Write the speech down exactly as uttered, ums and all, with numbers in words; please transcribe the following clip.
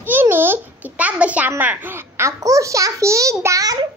Ini kita bersama aku Syafi dan.